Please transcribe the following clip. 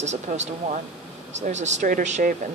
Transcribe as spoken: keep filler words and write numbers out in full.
as opposed to one. So there's a straighter shape and